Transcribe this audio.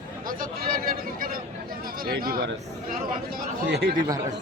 এই ডিফারেন্স, এই ডিফারেন্স।